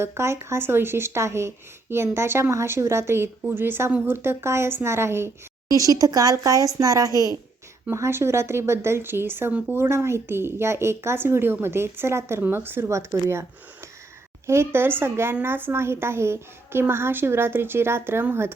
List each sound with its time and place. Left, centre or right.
0.0 s speech: right
5.7 s a woman's voice: right
7.9 s speech: right
9.5 s speech: centre
9.7 s speech: right
14.4 s speech: right